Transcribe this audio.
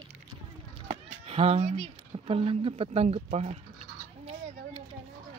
हाँ, पलंग पतंग पा।